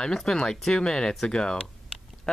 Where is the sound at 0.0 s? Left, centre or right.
Centre.